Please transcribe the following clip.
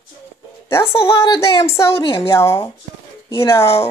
That's a lot of damn sodium, y'all. You know.